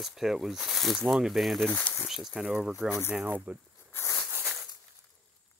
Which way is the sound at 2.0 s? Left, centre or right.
Centre.